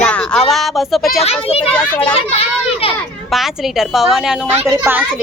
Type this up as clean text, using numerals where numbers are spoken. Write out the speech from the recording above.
આવા 250 250 વાળા 5 લીટર. પવને અનુમાન કર્યું 5.